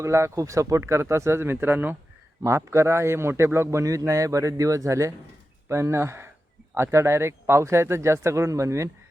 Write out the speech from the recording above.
खूप सपोर्ट करतासच मित्रांनो. माफ करा, हे मोठे ब्लॉग बनवीत नाही आहे, बरेच दिवस झाले, पण आता डायरेक्ट पावसाळ्यातच जास्त करून बनवीन.